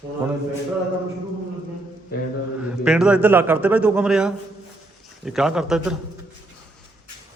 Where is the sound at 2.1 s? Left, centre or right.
Left.